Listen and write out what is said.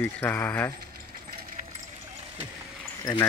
दिख रहा है।